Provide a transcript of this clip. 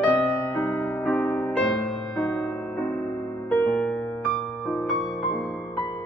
(no speech)